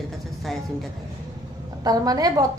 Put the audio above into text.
কাছে চায়া চিন্তা খাই। তার মানে।